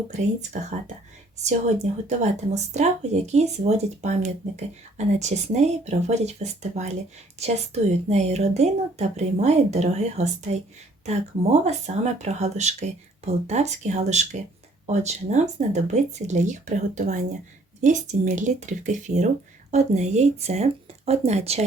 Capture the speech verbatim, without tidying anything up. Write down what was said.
Українська хата. Сьогодні готуватиму страву, якій зводять пам'ятники, а на честь неї проводять фестивалі, частують нею родину та приймають дорогих гостей. Так, мова саме про галушки, полтавські галушки. Отже, нам знадобиться для їх приготування двісті мілілітрів кефіру, одне яйце, одна чайна